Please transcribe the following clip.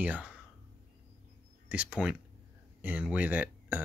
Here, this point, and where that